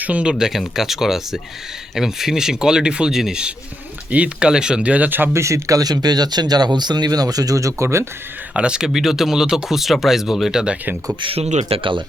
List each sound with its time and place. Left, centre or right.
0.0 s speech: centre
5.3 s speech: right
8.5 s speech: centre
11.8 s speech: right